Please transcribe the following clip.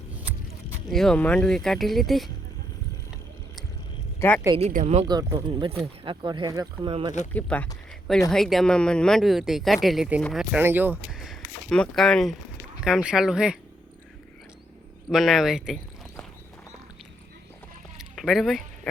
જો માંડવી કાઢી લીધી, ઢાંકી દીધા મગટો ને બધું. આકોર હે લખ મામાનો કીપા. ઓલો હૈદા મામાને માંડવી હતી, કાઢી લીધી ને અટાણે જો મકાન કામ ચાલુ હે, બનાવે તે બરાબર.